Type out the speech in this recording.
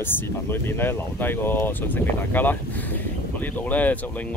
視頻裏邊咧留低個信息俾大家啦。咁呢度咧就另。